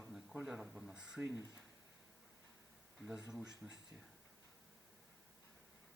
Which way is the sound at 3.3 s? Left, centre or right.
Centre.